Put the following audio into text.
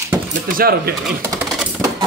للتجارب يعني.